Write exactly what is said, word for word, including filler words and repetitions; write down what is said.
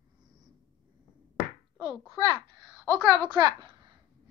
Oh crap. Oh crap, oh crap.